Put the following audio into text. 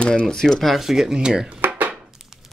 And then let's see what packs we get in here.